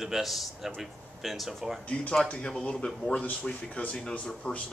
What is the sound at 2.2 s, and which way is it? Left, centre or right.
Speech, centre.